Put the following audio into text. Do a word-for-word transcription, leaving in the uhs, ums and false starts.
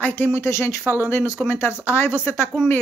Aí tem muita gente falando aí nos comentários, ai, você tá com medo.